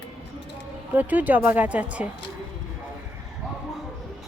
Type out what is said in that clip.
প্রচুর জবা গাছ আছে।